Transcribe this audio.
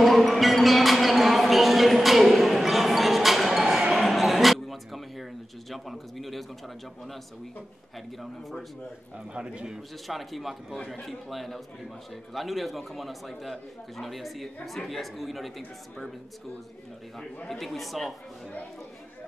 Do not come out on the floor. We wanted to come in here and just jump on them because we knew they was going to try to jump on us, so we had to get on them first. How did you? I was just trying to keep my composure and keep playing. That was pretty much it, because I knew they was going to come on us like that because, you know, they a CPS school, you know, they think the suburban schools, you know, they think we soft. But.